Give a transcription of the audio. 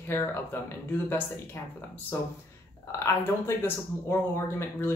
Care of them and do the best that you can for them. So I don't think this oral argument really